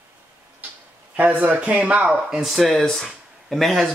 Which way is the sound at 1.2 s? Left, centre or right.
Right.